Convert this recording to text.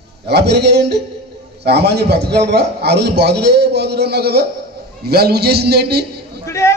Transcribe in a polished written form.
ఎలా పెరిగాయండి? సామాన్యులు బతకగలరా? ఆ రోజు బాధుడే బాధుడు అన్నావు కదా, ఇవాళ నువ్వు చేసింది ఏంటి?